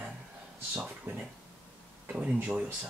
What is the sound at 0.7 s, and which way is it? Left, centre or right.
Speech, right.